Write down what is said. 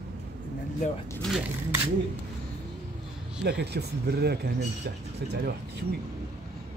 لا واحد شوية حيت من لا كتشوف البراكه هنا لتحت، فات على واحد شوية.